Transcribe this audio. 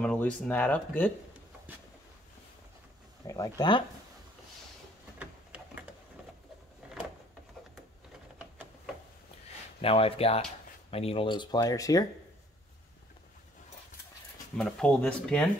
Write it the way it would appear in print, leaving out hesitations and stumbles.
I'm going to loosen that up good. Right like that. Now I've got my needle nose pliers here. I'm going to pull this pin.